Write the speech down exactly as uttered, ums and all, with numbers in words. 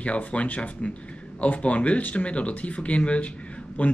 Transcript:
Auch Freundschaften aufbauen willst damit oder tiefer gehen willst. Und